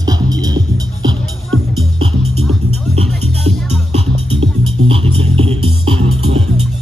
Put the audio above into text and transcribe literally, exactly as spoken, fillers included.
Yeah. It's that kick, snare, clap.